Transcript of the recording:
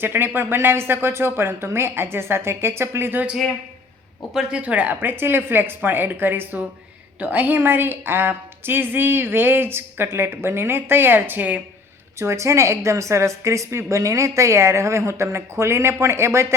ચટણી પણ બનાવી શકો છો, પરંતુ મેં આજે સાથે કેચઅપ લીધો છે. ઉપરથી થોડા આપણે ચીલી ફ્લેક્સ પણ એડ કરીશું. તો અહીં મારી આ cheesy veg cutlet બનીને તૈયાર છે. જુઓ છે ને, એકદમ સરસ ક્રિસ્પી બનીને તૈયાર. હવે હું તમને ખોલીને પણ એ બતાવીશ.